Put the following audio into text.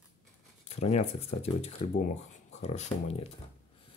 Хранятся, кстати, в этих альбомах хорошо монеты.